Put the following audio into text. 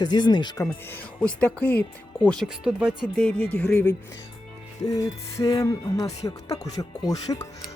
Зі знижками. Ось такий кошик 129 гривень. Це у нас також як кошик.